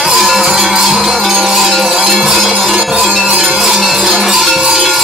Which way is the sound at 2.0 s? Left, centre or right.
Centre.